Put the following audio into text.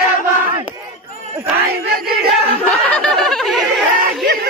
काई बिगड़्यो।